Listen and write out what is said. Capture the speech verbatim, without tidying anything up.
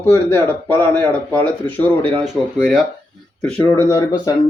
വരുന്നത് എടപ്പാളാണ്. എടപ്പാൾ തൃശ്ശൂർ റോഡിലാണ് ഷോപ്പ് വരിക. തൃശ്ശൂർ റോഡ് എന്ന് പറയുമ്പോൾ സൺ.